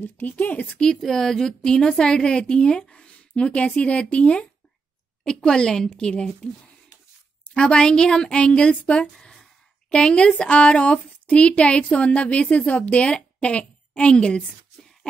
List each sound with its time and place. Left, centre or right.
0.2 s speech: left
0.7 s a woman's voice: left
1.0 s a woman's voice: centre; by 4.5 s left
5.2 s a woman's voice: centre
7.6 s a woman's voice: left
9.1 s a sound: centre
9.8 s a woman's voice: left